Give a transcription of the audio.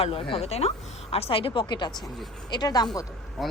Work হবে, তাই না? আর সাইডে পকেট আছে। এটার দাম কত?